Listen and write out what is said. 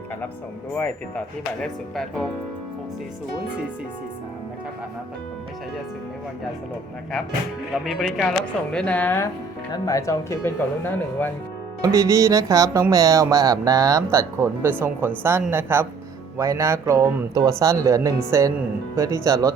การรับส่งด้วยติดต่อที่หมายเลข 086 640 4443 นะครับอาบน้ำตัดขนไม่ใช้ยาซึมไม่วางยาสลบนะครับ เรามีบริการรับส่งด้วยนะ นัดหมายจองคิวเป็นก่อนล่วงหน้า1วัน น้องดีดี้นะครับ น้องแมวมาอาบน้ำตัดขนเป็นทรงขนสั้นนะครับ ไว้หน้ากลมตัวสั้นเหลือ 1 เซนเพื่อที่จะลด